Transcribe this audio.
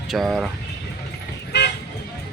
Kutsara.